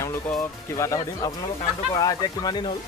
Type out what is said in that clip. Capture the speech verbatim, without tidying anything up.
তেওঁলোকক কিবা এটা সুধিম। আপোনালোকৰ কামটো কৰা এতিয়া কিমান দিন হ'ল?